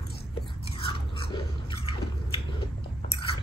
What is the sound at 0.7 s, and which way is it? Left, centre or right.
Biting, centre.